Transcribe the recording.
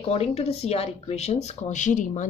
According to the CR equations, Cauchy-Riemann